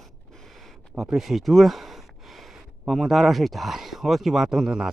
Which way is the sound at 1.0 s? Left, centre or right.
Centre.